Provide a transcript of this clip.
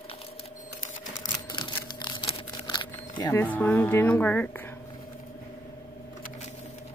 This one didn't work.